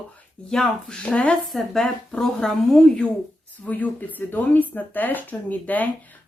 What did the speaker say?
Я вже себе програмую, свою підсвідомість на те, що мій день